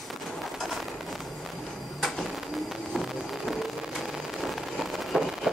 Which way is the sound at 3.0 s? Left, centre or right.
Centre.